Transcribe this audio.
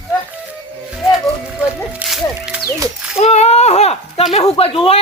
એ બહુ દુઃખ છે. ઓહો, તમે શું કોઈ જોવા?